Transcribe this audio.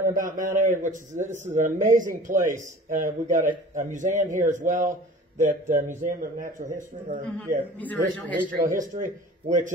About Mount Airy, which is, this is an amazing place. We got a museum here as well, that Museum of Natural History, or Museum of Regional History, which.